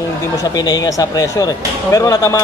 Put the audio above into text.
Hindi mo siya pinahinga sa pressure eh. Pero natama.